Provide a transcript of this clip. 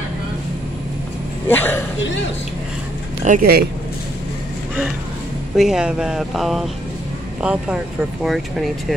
Yeah. It is. Okay. We have a ballpark for 422.